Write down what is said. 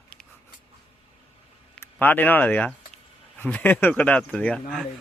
పాట వినవాడదిగా, ఒకటే వస్తుంది.